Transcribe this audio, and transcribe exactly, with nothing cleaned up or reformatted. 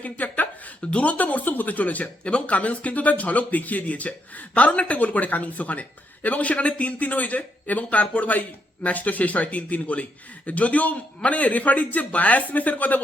কিন্তু একটা দুরন্ত মরশুম হতে চলেছে এবং কামিংস কিন্তু তার ঝলক দেখিয়ে দিয়েছে। দারুণ একটা গোল করে কামিংস ওখানে এবং সেখানে তিন তিন হয়ে যায় এবং তারপর ভাই ম্যাচ তো শেষ হয় তিন তিন গোলেই। যদিও মানে রেফারির যে বায়াসনেসের কথা।